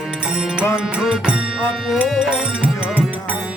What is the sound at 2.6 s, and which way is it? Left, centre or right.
Music, right.